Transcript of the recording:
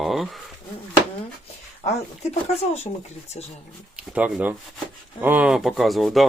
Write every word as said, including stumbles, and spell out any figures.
Мгм. А ти показав, що ми крильця жаримо? Так, да. А, показував, да.